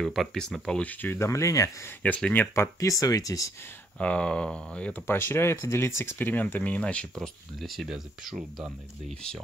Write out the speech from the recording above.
Вы подписаны, получите уведомления. Если нет, подписывайтесь. Это поощряет делиться экспериментами, иначе просто для себя запишу данные, да и все.